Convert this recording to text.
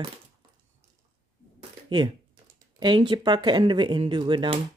Hier. Eentje pakken en er weer induwen dan.